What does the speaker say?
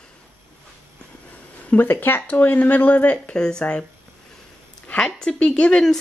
With a cat toy in the middle of it, because I had to be given